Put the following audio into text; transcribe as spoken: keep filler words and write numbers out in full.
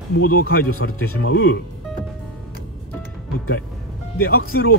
モードが解除されてしまう。もう一回。で、アクセルを。